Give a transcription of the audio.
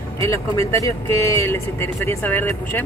En los comentarios qué les interesaría saber de Epuyén.